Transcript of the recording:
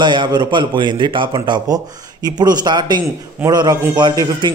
50 రూపాయలు పోయింది top and top. ఇప్పుడు స్టార్టింగ్ మూడో రకం క్వాలిటీ 15.